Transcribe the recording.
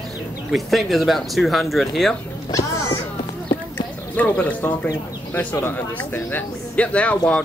We think there's about 200 here. A little bit of stomping, they sort of understand that. Yep, they are wild.